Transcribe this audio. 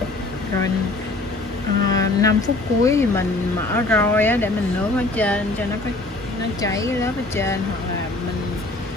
Rồi 5 phút cuối thì mình mở roi á, để mình nướng ở trên cho nó cháy cái lớp ở trên, hoặc là mình.